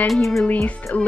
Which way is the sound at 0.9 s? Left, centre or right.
Left.